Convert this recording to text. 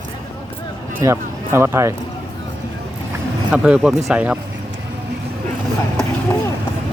นี่ครับทางวัดไทย อำเภอโพนพิสัยครับ